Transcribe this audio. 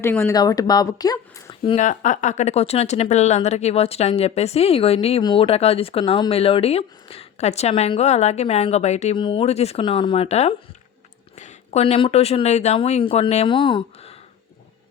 ఉంది కాబట్టి బాబుకి ఇంకా అక్కడికి వచ్చిన చిన్నపిల్లలందరికీ ఇవ్వచ్చు అని చెప్పేసి ఇగో ఈ మూడు రకాలు తీసుకున్నాము. మెలోడీ, కచ్చా మ్యాంగో, అలాగే మ్యాంగో బయట, ఈ మూడు తీసుకున్నాం అనమాట. కొన్ని ఏమో ట్యూషన్లో ఇద్దాము, ఇంకొన్ని ఏమో.